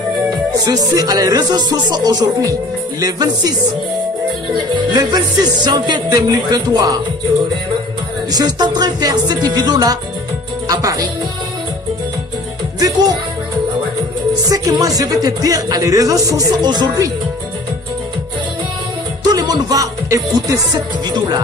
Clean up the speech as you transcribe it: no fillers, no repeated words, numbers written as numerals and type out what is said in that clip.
Je suis à les réseaux sociaux aujourd'hui, le 26 janvier 2023. Je suis en train de faire cette vidéo-là à Paris. Du coup, ce que moi je vais te dire à les réseaux sociaux aujourd'hui, tout le monde va écouter cette vidéo-là.